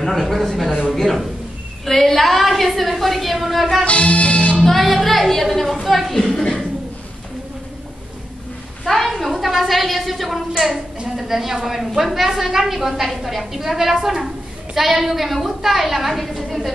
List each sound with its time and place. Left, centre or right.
0.0 s a woman's voice: centre
3.8 s music: left
4.6 s a woman's voice: centre
6.2 s a woman's voice: centre
8.8 s a sound: centre
9.1 s a woman's voice: centre